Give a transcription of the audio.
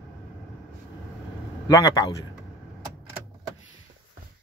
Lange pauze.